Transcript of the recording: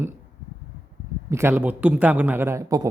มีการระเบิดตุ้มตามขึ้นมาก็ได้เพราะผม